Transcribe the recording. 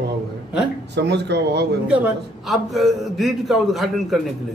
अभाव है, समझ का अभाव है। क्या बात, आप ग्रिड का उद्घाटन करने के लिए।